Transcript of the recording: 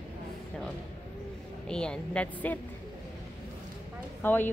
So, ayan. That's it. How are you?